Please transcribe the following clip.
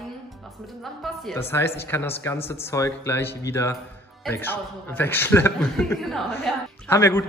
Was mit den Sachen passiert. Das heißt, ich kann das ganze Zeug gleich wieder wegschleppen. Genau, ja. Haben wir gut.